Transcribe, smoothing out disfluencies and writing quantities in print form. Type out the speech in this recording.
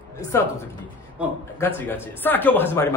スタートの時に、ガチガチ。さあ今日も始まりま